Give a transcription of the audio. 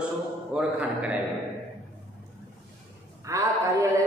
ઓળખાણ કરાવી. આ કાર્યાલય.